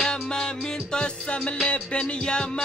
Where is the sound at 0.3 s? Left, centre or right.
Centre.